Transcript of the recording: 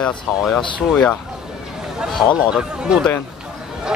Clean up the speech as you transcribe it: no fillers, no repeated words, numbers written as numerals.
呀，草呀，树呀，好老的路灯。